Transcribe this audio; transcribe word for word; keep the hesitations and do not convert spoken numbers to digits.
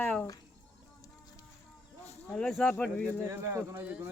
நல்லா சாப்பாடு.